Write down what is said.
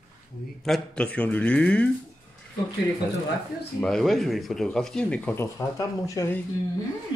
Oui. Attention Lulu. Faut que tu les photographies aussi. Bah ouais, je vais les photographier, mais quand on sera à table, mon chéri.